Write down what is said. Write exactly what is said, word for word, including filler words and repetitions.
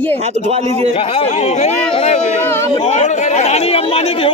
हाथ उठवा लीजिए। अडानी अंबानी की।